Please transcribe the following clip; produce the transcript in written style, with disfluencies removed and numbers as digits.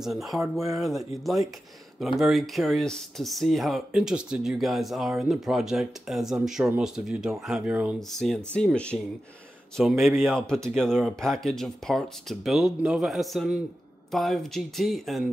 And hardware that you'd like, but I'm very curious to see how interested you guys are in the project, as I'm sure most of you don't have your own CNC machine. So maybe I'll put together a package of parts to build Nova SM5 GT and